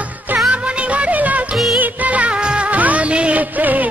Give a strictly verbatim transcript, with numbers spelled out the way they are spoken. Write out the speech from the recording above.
రాముని ఒడిలో సీతలా.